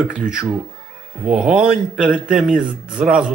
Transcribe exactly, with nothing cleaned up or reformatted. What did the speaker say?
Виключу вогонь перед тим і зразу.